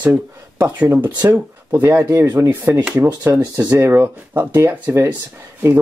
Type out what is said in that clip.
To battery number 2, but the idea is when you've finished you must turn this to 0. That deactivates either